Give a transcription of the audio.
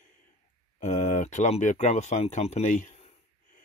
Columbia Gramophone Company.